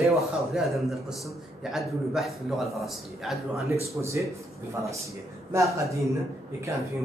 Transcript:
يوخاو ثلاثة من القسم يعدلوا البحث في اللغة الفرنسية، يعدلوا un exposé بالفرنسيه. ما قدينا كان فيهم.